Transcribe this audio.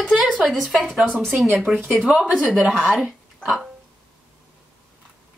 Jag trivs faktiskt fett bra som singel på riktigt. Vad betyder det här? Ja.